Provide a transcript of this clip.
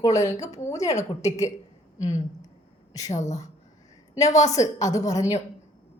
എനിക്ക് പൂതിയാണ് കുട്ടിക്ക്. ഇൻഷാ അല്ലാ. നവാസ് അത് പറഞ്ഞു.